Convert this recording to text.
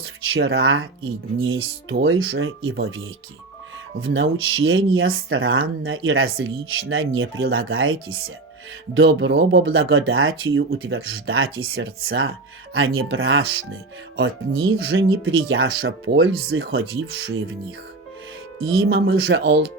Вчера и днесь той же и вовеки. В научения странна и различна не прилагайтеся. Добро бо благодатию утверждати сердца, а не брашны, от нихже не прияша пользы ходившии в них. Имамы же.